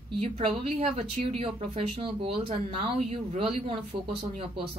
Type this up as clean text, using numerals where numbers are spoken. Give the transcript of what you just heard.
You probably have achieved your professional goals and now you really want to focus on your personal